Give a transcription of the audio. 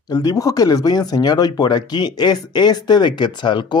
El dibujo que les voy a enseñar hoy por aquí es este de Quetzalcóatl.